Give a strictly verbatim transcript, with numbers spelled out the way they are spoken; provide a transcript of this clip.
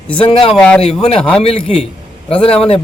నిజంగా వారు ఇవ్వని హామీలకి ప్రజలు ఏమైనా.